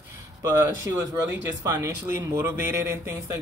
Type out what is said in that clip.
But she was really just financially motivated and things like